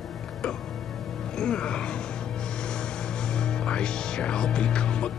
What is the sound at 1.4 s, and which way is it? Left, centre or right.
Speech, centre.